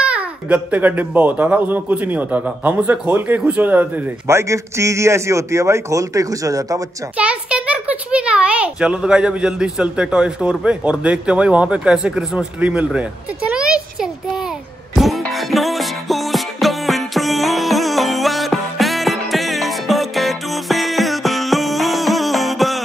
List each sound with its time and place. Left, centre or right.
0.0 s speech: centre
4.3 s a man's voice: right
7.2 s a child's voice: centre
13.5 s a sound: centre
15.0 s music: centre